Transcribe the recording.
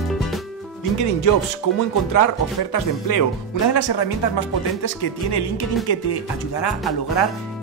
LinkedIn Jobs, cómo encontrar ofertas de empleo. Una de las herramientas más potentes que tiene LinkedIn que te ayudará a lograr